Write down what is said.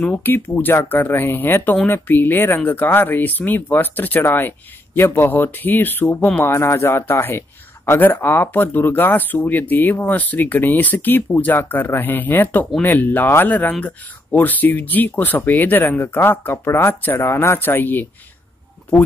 की पूजा कर रहे हैं तो उन्हें पीले रंग का रेशमी वस्त्र चढ़ाएं, यह बहुत ही शुभ माना जाता है। अगर आप दुर्गा, सूर्य देव व श्री गणेश की पूजा कर रहे हैं तो उन्हें लाल रंग और शिवजी को सफेद रंग का कपड़ा चढ़ाना चाहिए।